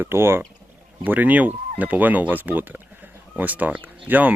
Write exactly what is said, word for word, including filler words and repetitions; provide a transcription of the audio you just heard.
То бурянів не повинно у вас бути. Ось так. Я вам